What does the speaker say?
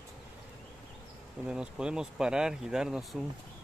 Donde nos podemos parar y darnos un